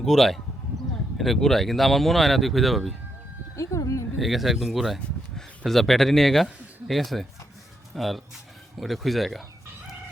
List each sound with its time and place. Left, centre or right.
0.0 s speech: centre
3.5 s speech: left
4.2 s speech: centre